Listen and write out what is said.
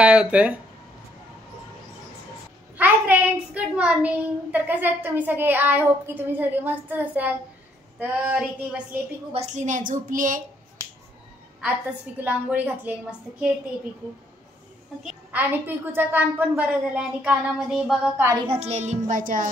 काय होतंय? Hi friends, good morning. तर कसे आहेत तुम्ही सगळे? I hope की तुम्ही सगळे मस्त असाल. तर इथे बसले पिकू, बसली नाही, झोपली आहे. आताच पिकूला आंघोळी घातली आणि मस्त खेळते पिकू. ओके. आणि पिकूचा कान पण बरा झाला आणि कानामध्ये बघा काडी घातली आहे लिंबाच्या.